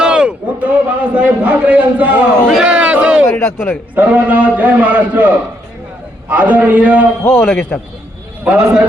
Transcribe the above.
उद्धव बाळासाहेब ठाकरे यांचा. टाकतो लगेच. सर्वांना जय महाराष्ट्र. आदरणीय हो, लगेच टाकतो. बाळासाहेब.